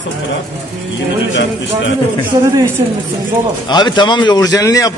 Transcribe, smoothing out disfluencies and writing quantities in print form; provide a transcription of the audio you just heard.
Yeni düzeltmişler. Tuşları değiştirmişsiniz oğlum. Abi tamam ya, orijinalini yap.